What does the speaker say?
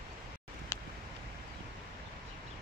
(no speech)